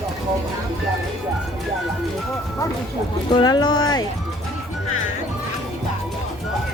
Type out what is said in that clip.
ตัวละ100